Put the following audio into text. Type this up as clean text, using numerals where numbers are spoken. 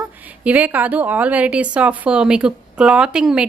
ఇవే కాదు, all varieties of మీకు క్లాతింగ్.